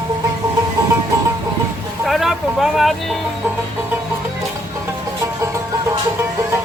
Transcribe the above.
Sana po, Bang Adi.